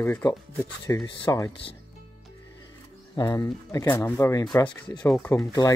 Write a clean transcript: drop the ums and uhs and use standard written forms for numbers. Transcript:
We've got the two sides. Again, I'm very impressed because it's all come glazed.